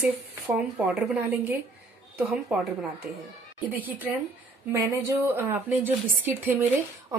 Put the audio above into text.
से form powder बना लेंगे। तो हम पाउडर बनाते हैं। ये देखिए फ्रेंड, मैंने जो अपने जो बिस्किट थे मेरे और